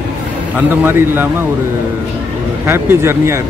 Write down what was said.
அந்த மாதிரி இல்லாமல் ஒரு ஹாப்பி ஜெர்னியாக.